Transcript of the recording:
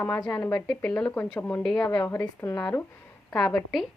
సమాజాన్ని బట్టి పిల్లలు కొంచెం మొండిగా వ్యవహరిస్తున్నారు. కాబట్టి.